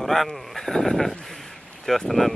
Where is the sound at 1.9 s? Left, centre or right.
Centre.